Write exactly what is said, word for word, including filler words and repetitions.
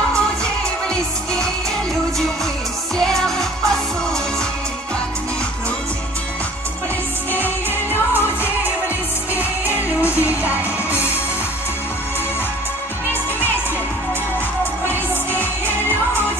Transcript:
Люди, близкие люди, мы все мы по сути, как ни крути. Близкие люди, близкие люди, я и ты. Вместе, вместе. Близкие люди.